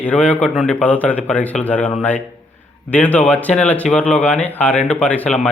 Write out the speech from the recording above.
21 నుండి 10వ తరగతి పరీక్షలు జరగనున్నాయి. దీంతో వచ్చే నెల చివరిలో కానీ ఆ రెండు పరీక్షల.